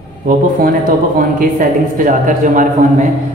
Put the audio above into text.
Oppo phone है तो Oppo phone की सेटिंग्स पे जाकर जो हमारे फ़ोन में